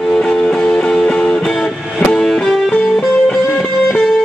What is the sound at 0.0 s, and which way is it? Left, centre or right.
Music, centre.